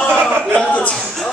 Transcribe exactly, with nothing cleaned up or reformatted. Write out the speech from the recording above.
Menangkut.